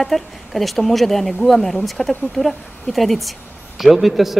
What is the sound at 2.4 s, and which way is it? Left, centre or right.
Speech, centre.